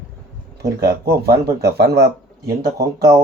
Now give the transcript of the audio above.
เพิ่นก็ความฝันเพิ่นก็ฝันว่าเห็นแต่ของเก่า